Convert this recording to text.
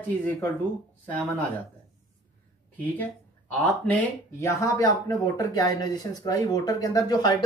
Is equal to 7 आ जाता है। ठीक है, आपने यहाँ पे आपने वाटर की आयोनाइजेशन कराई, वाटर के अंदर जो